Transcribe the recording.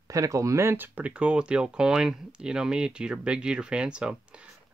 Pinnacle Mint, pretty cool with the old coin. You know me, Jeter, big Jeter fan, so.